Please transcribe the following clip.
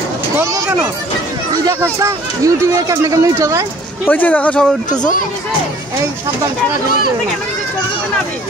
করবো কেন? তুই দেখোস না ইউটিউবে কেমনে কেমনে উঠে যায়। ওই যে দেখো সবাই উঠতেছে। এই সাবধান, ঠেলাঠেলি করো না।